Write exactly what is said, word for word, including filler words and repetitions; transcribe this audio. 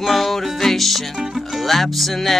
Motivation, a lapse in